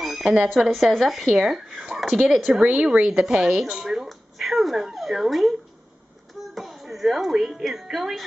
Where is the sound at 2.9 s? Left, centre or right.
Centre.